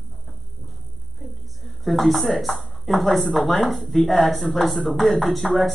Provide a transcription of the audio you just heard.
56. In place of the length, the x. In place of the width, the 2x.